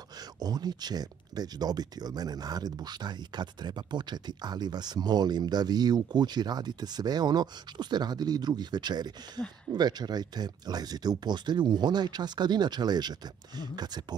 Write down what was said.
Oni će već dobiti od mene naredbu šta i kad treba početi, ali vas molim da vi u kući radite sve ono što ste radili i drugih večeri. Večerajte, lezite u postelju u onaj čas kad inače ležete. Kad se